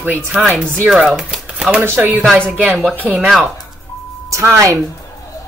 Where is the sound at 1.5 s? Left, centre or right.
Centre.